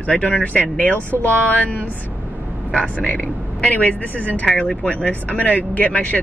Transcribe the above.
I don't understand. Nail salons. Fascinating. Anyways, this is entirely pointless. I'm gonna get my shit